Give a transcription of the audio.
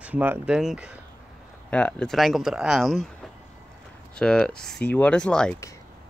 Maar ik denk, ja, de trein komt eraan. So, see what it's like.